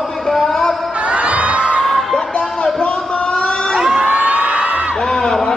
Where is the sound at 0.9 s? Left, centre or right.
Right.